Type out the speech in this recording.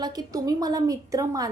की तुम्ही मला मित्र मान.